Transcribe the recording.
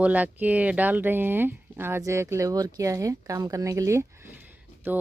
वो ला के डाल रहे हैं। आज एक लेबर किया है काम करने के लिए। तो।